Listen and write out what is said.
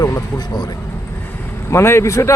রঘুনাথপুর শহরে। মানে এই বিষয়টা।